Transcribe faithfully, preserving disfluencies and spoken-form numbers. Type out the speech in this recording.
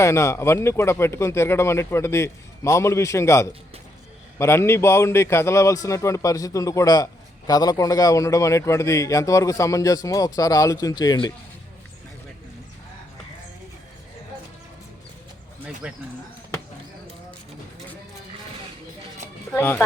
ఆయన అవన్నీ కూడా పెట్టుకుని తిరగడం అనేటువంటిది మామూలు విషయం కాదు. మరి అన్నీ బాగుండి కదలవలసినటువంటి పరిస్థితి ఉండి కూడా కదలకుండా ఉండడం అనేటువంటిది ఎంతవరకు సమంజసమో ఒకసారి ఆలోచన చేయండి. ఆ.